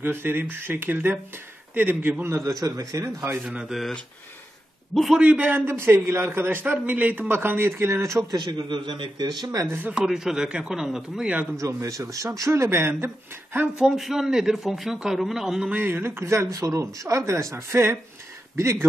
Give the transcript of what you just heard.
Göstereyim şu şekilde. Dediğim gibi bunları da çözmek senin hayrınadır. Bu soruyu beğendim sevgili arkadaşlar. Milli Eğitim Bakanlığı yetkililerine çok teşekkür ediyoruz emekleri için. Ben de size soruyu çözerken konu anlatımında yardımcı olmaya çalışacağım. Şöyle beğendim. Hem fonksiyon nedir? Fonksiyon kavramını anlamaya yönelik güzel bir soru olmuş. Arkadaşlar F bir de